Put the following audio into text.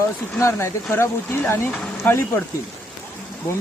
सुकणार नाही, ते खराब होतील आणि खाली पडतील.